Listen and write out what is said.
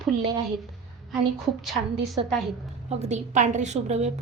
फुलले आहेत आणि खूप छान दिसत आहेत. अगदी पांढरे शुभ्र.